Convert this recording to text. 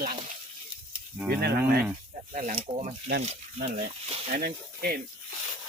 หลัง ยืนด้านหลังไหน ด้านหลังโกมัน นั่นแหละไอ้นั่นแค่